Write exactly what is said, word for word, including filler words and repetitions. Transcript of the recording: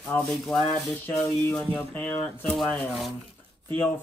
I'll be glad to show you and your parents around. Feel